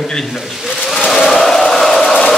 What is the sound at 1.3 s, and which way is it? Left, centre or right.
Chant, centre.